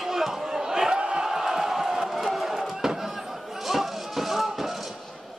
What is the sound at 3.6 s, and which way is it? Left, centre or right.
Music, centre.